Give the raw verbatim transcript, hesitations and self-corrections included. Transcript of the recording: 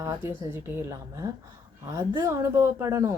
எல்லாத்தையும் செஞ்சுட்டே இல்லாமல் அது அனுபவப்படணும்.